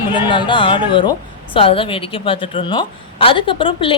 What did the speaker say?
முந்தின நாள் தான் ஆடு வரும். ஸோ அதை தான் வேடிக்கை பார்த்துட்டு இருந்தோம். அதுக்கப்புறம் பிள்ளைங்க.